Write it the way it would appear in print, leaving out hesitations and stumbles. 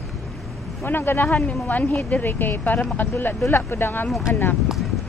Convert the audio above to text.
Mo nang ganahan mi moanhi diri kay para makadula-dula pud ang among anak.